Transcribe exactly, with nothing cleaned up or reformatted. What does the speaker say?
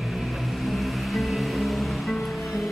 (no speech)